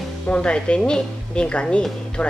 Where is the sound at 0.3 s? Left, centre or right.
Left.